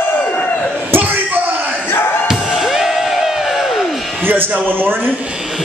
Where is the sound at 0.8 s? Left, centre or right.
Right.